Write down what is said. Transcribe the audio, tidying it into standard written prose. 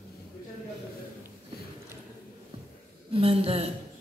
Mən də.